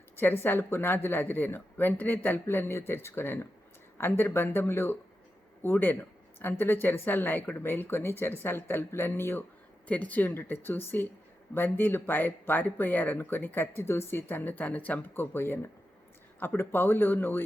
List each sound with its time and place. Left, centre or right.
0.2 s speech: left